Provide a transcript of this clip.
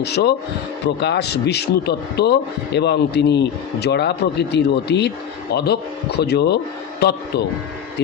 অংশ প্রকাশ বিষ্ণুতত্ত্ব এবং তিনি জড়া প্রকৃতির অতীত অধোক্ষজ তত্ত্ব।